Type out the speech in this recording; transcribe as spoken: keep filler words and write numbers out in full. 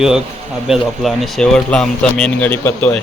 युवक अभ्यास झोपला आणि शेवटला आमचा मेन गाडी पत्तो आहे.